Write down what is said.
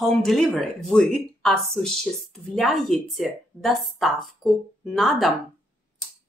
Home delivery. Вы осуществляете доставку на дом.